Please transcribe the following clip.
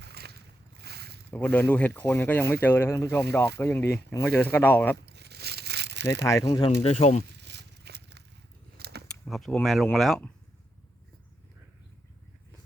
เราก็เดินดูเห็ดโคนก็ยังไม่เจอเลยครับท่านผู้ชมดอกก็ยังดี ยังไม่เจอสักดอกครับ ได้ถ่ายท่านผู้ชมได้ชม ครับซูเปอร์แมนลงมาแล้ว